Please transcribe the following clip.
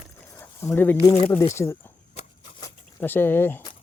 നമ്മളൊരു വലിയ മീനെ പ്രതീക്ഷിച്ചത്, പക്ഷേ.